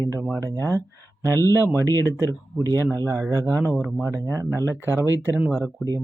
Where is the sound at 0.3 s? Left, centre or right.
Right.